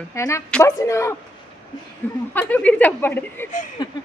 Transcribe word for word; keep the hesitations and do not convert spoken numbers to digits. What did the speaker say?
है ना? बस ना, मारूंगी थप्पड़।